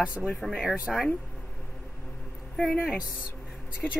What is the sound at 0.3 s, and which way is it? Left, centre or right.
Speech, centre.